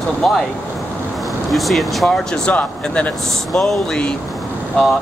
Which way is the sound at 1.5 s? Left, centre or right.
Centre.